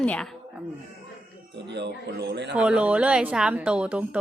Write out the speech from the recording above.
เนี่ย ตัวเดียวโคโลเลยนะ โคโลเลยสามโตตรง